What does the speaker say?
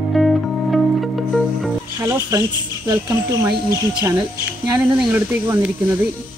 Hello friends, welcome to my YouTube channel. ഞാനിന്ന് നിങ്ങളുടെ അടുത്തേക്ക് വന്നിരിക്കുന്നത്